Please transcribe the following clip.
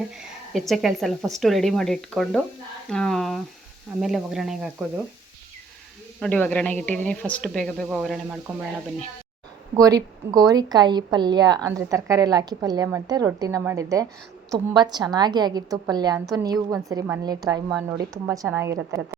ಹೆಚ್ಚ ಕೆಲಸ ಎಲ್ಲ ಫಸ್ಟು ರೆಡಿ ಮಾಡಿ ಇಟ್ಕೊಂಡು ಆಮೇಲೆ ಒಗ್ಗರಣೆಗೆ ಹಾಕೋದು. ನೋಡಿ, ಒಗ್ಗರಣೆಗೆ ಇಟ್ಟಿದ್ದೀನಿ. ಫಸ್ಟು ಬೇಗ ಬೇಗ ಒಗ್ಗರಣೆ ಮಾಡ್ಕೊಂಬಿಡೋಣ ಬನ್ನಿ. ಗೋರಿಕಾಯಿ ಪಲ್ಯ ಅಂದರೆ ತರಕಾರಿ ಎಲ್ಲ ಹಾಕಿ ಪಲ್ಯ ಮತ್ತು ರೊಟ್ಟಿನ ಮಾಡಿದ್ದೆ. ತುಂಬ ಚೆನ್ನಾಗಿ ಆಗಿತ್ತು ಪಲ್ಯ ಅಂತೂ. ನೀವು ಒಂದ್ಸರಿ ಮನೇಲಿ ಟ್ರೈ ಮಾಡಿ ನೋಡಿ, ತುಂಬ ಚೆನ್ನಾಗಿರುತ್ತೆ.